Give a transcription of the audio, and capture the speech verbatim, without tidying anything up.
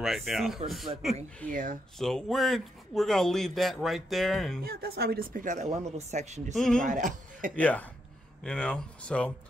Right now. Super slippery. Yeah. So we're we're gonna leave that right there, and yeah, that's why we just picked out that one little section just to mm-hmm. try it out. Yeah, you know. So.